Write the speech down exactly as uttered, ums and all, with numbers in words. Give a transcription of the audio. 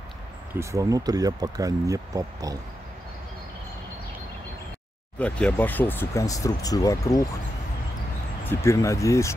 То есть вовнутрь я пока не попал. Так, я обошел всю конструкцию вокруг. Теперь надеюсь,